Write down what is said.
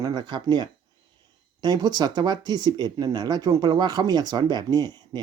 นั่นแหละครับเนี่ย ในพุทธศตวรรษที่ 11 นั่นนะราชวงศ์ปาลวะเขามีอักษรแบบนี้เนี่ย